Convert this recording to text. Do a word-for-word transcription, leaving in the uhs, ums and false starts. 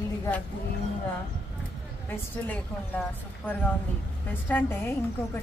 హెల్దీగా గ్రీన్గా పెస్ట్ లేకుండా సూపర్గా ఉంది. పెస్ట్ అంటే ఇంకొకటి.